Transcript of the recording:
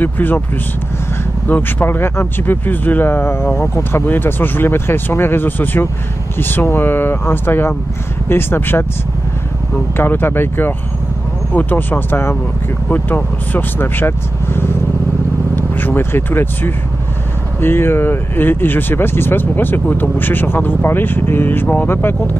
De plus en plus. Donc je parlerai un petit peu plus de la rencontre abonnée. De toute façon, je vous les mettrai sur mes réseaux sociaux qui sont Instagram et Snapchat. Donc Carlotta Biker, autant sur Instagram que autant sur Snapchat. Je vous mettrai tout là-dessus. Et je sais pas ce qui se passe, pourquoi c'est autant bouché. Je suis en train de vous parler et je me rends même pas compte.